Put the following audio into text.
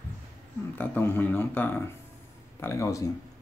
Não tá tão ruim não, tá legalzinho.